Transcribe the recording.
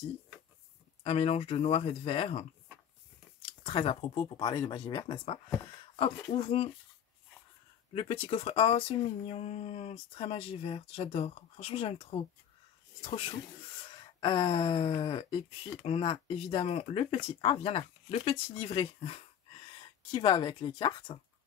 Un mélange de noir et de vert. Très à propos pour parler de magie verte, n'est-ce pas? Hop, ouvrons le petit coffret. Oh, c'est mignon. C'est très magie verte. J'adore. Franchement, j'aime trop. C'est trop chou. Et puis, on a évidemment le petit... Ah, viens là. Le petit livret qui va avec les cartes.